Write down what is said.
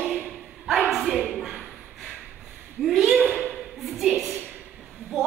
Отдельно. Мир здесь. Бог.